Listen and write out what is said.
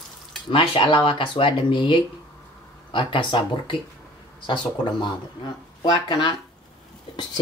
Maasha Allah, waa kaas, waa dhameeyey. Waa kaasaa burki saasuu ku dhammaaday. Waa kana.